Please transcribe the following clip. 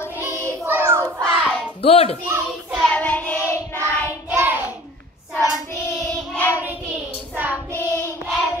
3, 4, 5. Good. 6, 7, 8, 9, 10. Something, everything, something, everything.